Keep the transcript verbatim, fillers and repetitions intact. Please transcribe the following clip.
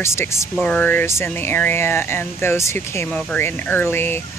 First explorers in the area and those who came over in early.